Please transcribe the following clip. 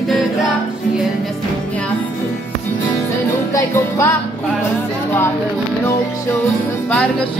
De drag și el mi-a spus, să nu cai copacul, că se scoată un ochi și o să spargă și.